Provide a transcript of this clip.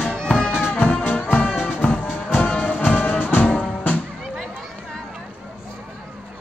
(no speech)